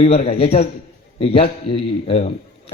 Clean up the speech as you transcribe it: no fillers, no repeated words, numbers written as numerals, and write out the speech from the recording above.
बरं का याच्या या.